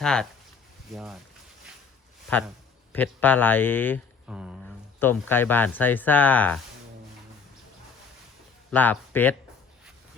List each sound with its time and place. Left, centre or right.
0.0 s speech: centre
2.3 s speech: centre
4.4 s speech: centre
4.9 s speech: centre
8.7 s speech: centre